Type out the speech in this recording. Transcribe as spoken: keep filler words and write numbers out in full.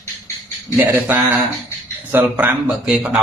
អ្នករក្សាសិលប្រាំបើគេបដ